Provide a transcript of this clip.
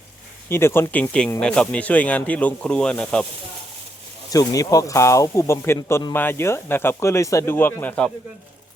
นี่แต่คนเก่งๆนะครับนี่ช่วยงานที่โรงครัวนะครับ ช่วงนี้พ่อขาวผู้บำเพ็ญตนมาเยอะนะครับ ก็เลยสะดวกนะครับ